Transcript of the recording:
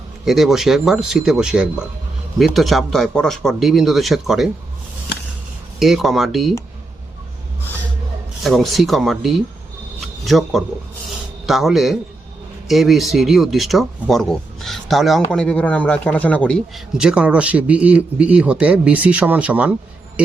এতে বসে একবার, সিতে বসে একবার। বৃত্তচাপদ্বয় পরস্পর ডি বিন্দুতে ছেদ করে। এ কমা ডি এবং সি কমা ডি যোগ করব, তাহলে ABCD উদ্দিষ্ট বর্গ। তাহলে অঙ্কনের বিবরণ আমরা আলোচনা করি। যে কোনো রশ্মি বিই হতে বিসি সমান সমান।